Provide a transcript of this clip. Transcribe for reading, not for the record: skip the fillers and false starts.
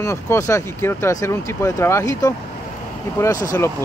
Unas cosas y quiero hacer un tipo de trabajito y por eso se lo puse.